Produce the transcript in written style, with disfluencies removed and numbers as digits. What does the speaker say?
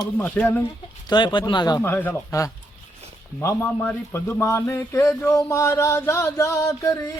પદ્મા છે નહીં. તોય પદ્મા ગાવ. પદ્મા હે, ચાલો. હા. મામા મારી પદ્માને કેજો મારા જાજા કરી.